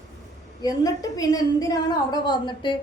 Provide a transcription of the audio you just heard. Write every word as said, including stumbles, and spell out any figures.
എന്നിട്ട് പിന്നെ എന്തിനാണ് അവിടെ വന്നിട്ട്?